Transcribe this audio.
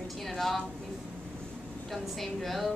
Routine at all. We've done the same drill.